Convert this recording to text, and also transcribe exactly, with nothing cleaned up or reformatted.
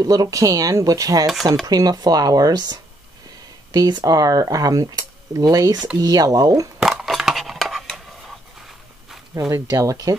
Little can, which has some Prima flowers. These are um, lace yellow, really delicate.